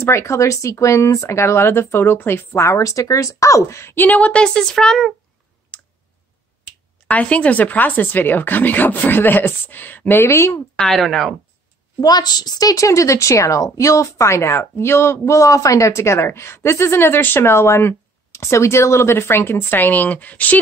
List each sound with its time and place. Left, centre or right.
0.0 s speech: left; by 5.1 s centre
5.7 s clicking: centre
7.1 s speech: centre; by 10.6 s left
10.8 s speech: centre
12.0 s a woman's voice: left; by 20.5 s centre